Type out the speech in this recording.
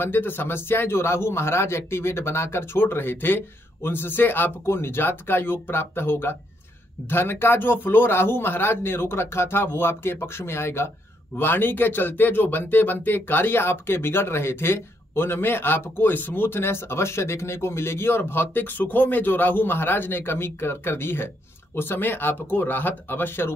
संबंधित समस्याएं जो राहु महाराज एक्टिवेट बनाकर छोड़ रहे थे उनसे आपको निजात का योग प्राप्त होगा। धन का जो फ्लो राहु महाराज ने रोक रखा था वो आपके पक्ष में आएगा। वाणी के चलते जो बनते बनते कार्य आपके बिगड़ रहे थे उनमें आपको स्मूथनेस अवश्य देखने को मिलेगी और भौतिक सुखों में जो राहु महाराज ने कमी कर दी है उसमें आपको राहत अवश्य।